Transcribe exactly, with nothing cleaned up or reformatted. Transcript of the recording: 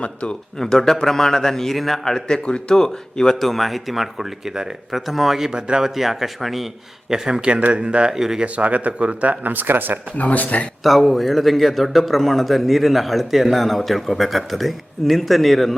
ಮತ್ತು ದೊಡ್ಡ ಪ್ರಮಾಣದ ನೀರಿನ ಅಳತೆ ಕುರಿತು ಇವತ್ತು ಮಾಹಿತಿ ಮಾಡಿಕೊಡ್ಲಿಕ್ಕಿದ್ದಾರೆ. ಪ್ರಥಮವಾಗಿ ಭದ್ರಾವತಿ ಆಕಾಶವಾಣಿ ಎಫ್ ಎಂ ಕೇಂದ್ರದಿಂದ ಇವರಿಗೆ ಸ್ವಾಗತ ಕೋರುತ್ತಾ ನಮಸ್ಕಾರ ಸರ್. ನಮಸ್ತೆ. ತಾವು ಹೇಳ್ದಂಗೆ ದೊಡ್ಡ ಪ್ರಮಾಣದ ನೀರಿನ ಅಳತೆಯನ್ನು ನಾವು ತಿಳ್ಕೊಬೇಕಾಗ್ತದೆ. ನಿಂತ ನೀರನ್ನು.